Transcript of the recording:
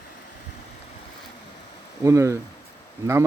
오늘.